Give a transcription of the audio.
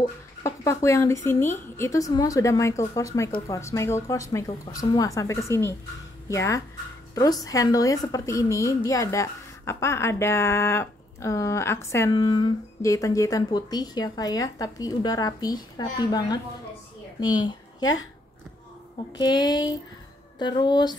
Paku-paku yang di sini itu semua sudah Michael Kors, Michael Kors, Michael Kors, Michael Kors, semua sampai ke sini ya. Terus handle-nya seperti ini, dia ada apa? Ada aksen jahitan-jahitan putih ya kak ya, tapi udah rapi, rapi banget nih ya. Oke, terus.